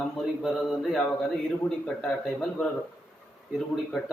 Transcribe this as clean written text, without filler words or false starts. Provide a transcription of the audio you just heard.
ನಮ್ಮೂರಿಗೆ ಬರೋದು ಅಂದರೆ ಯಾವಾಗ ಅಂದರೆ ಇರುಮುಡಿ ಕಟ್ಟೋ ಟೈಮಲ್ಲಿ ಬರೋರು. ಇರುಮುಡಿ ಕಟ್ಟೋ.